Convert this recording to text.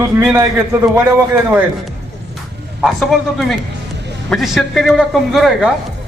दूध मी नाही घेतलं तर वड्या वगैरे व्हायला, असं बोलता तुम्ही. म्हणजे शेतकरी एवढा कमजोर आहे का?